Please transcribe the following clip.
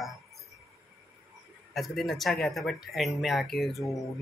आज का दिन अच्छा गया था, बट एंड में आके जो।